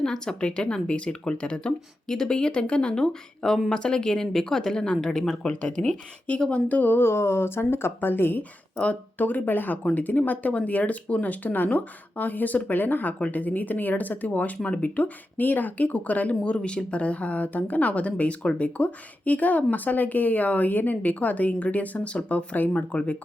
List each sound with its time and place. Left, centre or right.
0.0 s speech: centre
6.7 s speech: left
8.8 s speech: left
16.3 s a woman's voice: centre
22.5 s a woman's voice: left